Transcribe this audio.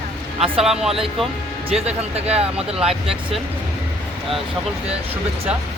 আসসালামু আলাইকুম। যে যেখান থেকে আমাদের লাইভ দেখছেন সকলকে শুভেচ্ছা।